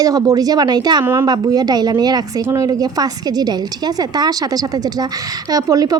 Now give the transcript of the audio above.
দেখো বড়ি যে বানাইতাম, আমার বাবুইয়া ডাইল আনিয়ে রাখছে, এখানে হইল গিয়ে 5 কেজি ডাইল, ঠিক আছে। তার সাথে সাথে যেটা পলিপপ।